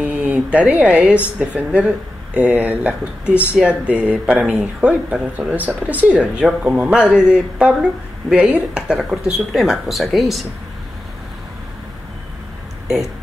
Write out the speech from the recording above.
Mi tarea es defender la justicia para mi hijo y para todos los desaparecidos. Yo, como madre de Pablo, voy a ir hasta la Corte Suprema, cosa que hice.